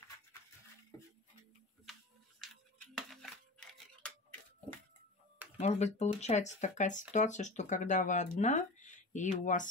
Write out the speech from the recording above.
Может быть, получается такая ситуация, что когда вы одна, и у вас